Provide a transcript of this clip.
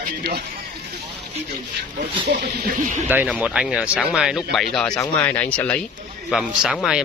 Đây là một anh sáng mai lúc 7 giờ sáng mai là anh sẽ lấy. Và sáng mai em.